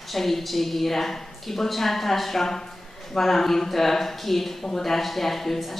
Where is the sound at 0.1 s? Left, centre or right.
Centre.